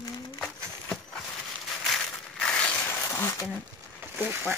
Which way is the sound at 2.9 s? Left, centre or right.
Left.